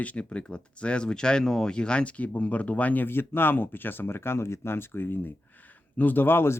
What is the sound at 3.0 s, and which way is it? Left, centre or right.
Speech, left.